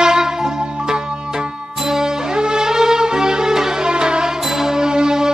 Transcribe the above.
(no speech)